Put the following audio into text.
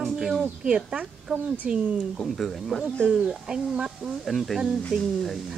Nhiêu kiệt tác công trình cũng từ ánh mắt ân tình thầy.